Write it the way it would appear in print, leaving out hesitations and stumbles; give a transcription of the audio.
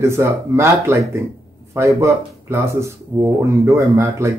It is a mat-like thing. Fiberglass is woven into a mat-like.